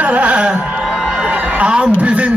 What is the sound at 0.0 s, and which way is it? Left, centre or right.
Music, right.